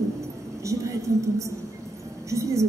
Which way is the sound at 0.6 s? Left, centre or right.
Right.